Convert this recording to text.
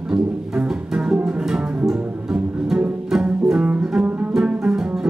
(no speech)